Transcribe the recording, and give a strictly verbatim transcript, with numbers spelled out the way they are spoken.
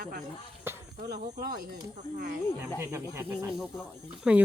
ตัวละหกร้อยเฮ้ยเขาขาย ได้มีเงินหกร้อย มาอยู่